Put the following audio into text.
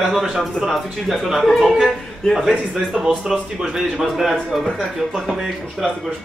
Teraz máme šancu to nacvičiť ako na koncovke a 2200 v ostrosti budeš vedieť, že máš zberať vrchnáky od plechoviek, už teraz si budeš.